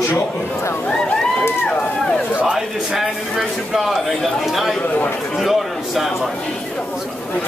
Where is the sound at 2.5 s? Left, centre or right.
Centre.